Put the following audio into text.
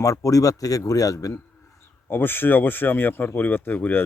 আমার পরিবার থেকে ঘুরে আসবেন। অবশ্যই অবশ্যই আমি আপনার পরিবার থেকে ঘুরে আসবো।